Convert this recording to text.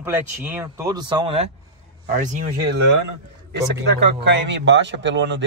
Completinho, todos são, né? Arzinho gelando. Esse aqui tá com a KM baixa pelo ano dele.